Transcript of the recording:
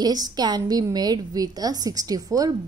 Yes, can be made with a 64